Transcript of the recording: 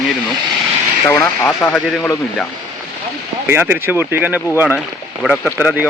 ഇത്തവണ ആ സാഹചര്യങ്ങളൊന്നുമില്ല. അപ്പോൾ ഞാൻ തിരിച്ച് വീട്ടിലേക്ക് തന്നെ പോവുകയാണ്. ഇവിടെയൊക്കെ ഇത്ര അധികം.